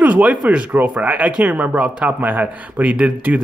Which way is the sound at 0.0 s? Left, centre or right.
Centre.